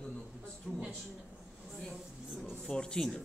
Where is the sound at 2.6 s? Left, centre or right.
Centre.